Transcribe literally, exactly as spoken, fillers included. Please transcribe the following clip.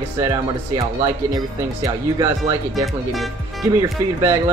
I said, I'm gonna see how I like it and everything, see how you guys like it. Definitely give me your, give me your feedback. Let